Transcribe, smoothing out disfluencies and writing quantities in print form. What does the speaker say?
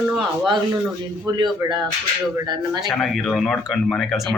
ಅವಾಗ್ಲೂ ನೀನು ಕೂಲಿ ಹೋಗ್ಬೇಡ, ಕೂಲಿ ಹೋಗ್ಬೇಡ, ನಮ್ಮ ಮನೆ ಚೆನ್ನಾಗಿರು, ನೋಡ್ಕೊಂಡು ಮನೆ ಕೆಲಸ.